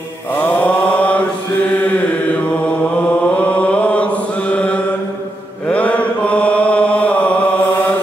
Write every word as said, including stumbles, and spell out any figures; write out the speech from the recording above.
Αξιώσε.